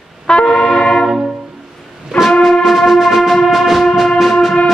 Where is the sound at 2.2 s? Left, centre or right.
Left.